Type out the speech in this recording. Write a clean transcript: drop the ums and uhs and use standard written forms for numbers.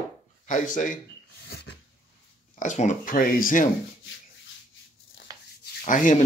How you say? I just want to praise him. I hear him.